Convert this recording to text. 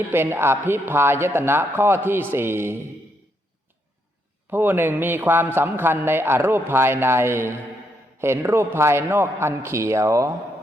เป็นอภิภายตนะข้อที่สี่ ผู้หนึ่งมีความสำคัญในอรูปภายใน เห็นรูปภายนอกอันเขียว